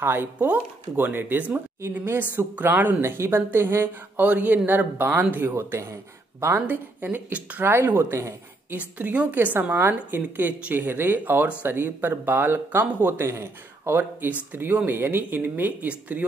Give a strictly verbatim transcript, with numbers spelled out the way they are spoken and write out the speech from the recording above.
Hypogonadism. इनमें शुक्राणु नहीं बनते हैं और ये नर बांध्य होते हैं। बांध्य यानी स्टेराइल होते हैं। स्त्रियों के समान इनके चेहरे और शरीर पर बाल कम होते हैं और स्त्रियों में यानी इनमें स्त्रियों।